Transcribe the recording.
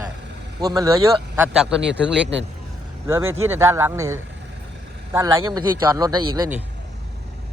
ปูนมันเหลือเยอะ ถ้าจากตัวนี้ถึงเหล็กนี่ เหลือเวทีในด้านหลังนี่ ด้านหลังยังเป็นที่จอดรถได้อีกเลยนี่